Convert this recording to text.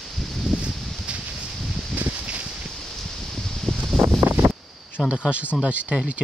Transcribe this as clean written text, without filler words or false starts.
Şu anda karşısındaki tehlike.